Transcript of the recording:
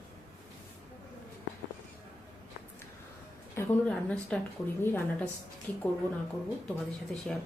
এখনও রান্না স্টার্ট করিনি, রান্নাটা কী করব না করব তোমাদের সাথে শেয়ার।